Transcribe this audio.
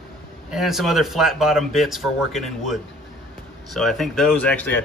And some other flat bottom bits for working in wood. So I think those actually I